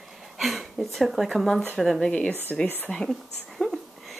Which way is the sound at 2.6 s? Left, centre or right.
Left.